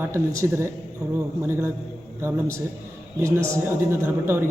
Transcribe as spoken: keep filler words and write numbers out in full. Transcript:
ಆಟ ನಿಲ್ಲಿಸಿದರೆ ಅವರು ಮನೆಗಳ ಪ್ರಾಬ್ಲಮ್ಸ್, ಬಿಸ್ನೆಸ್ ಅದರಿಂದ ತರಬಿಟ್ಟು ಅವರಿಗೆ.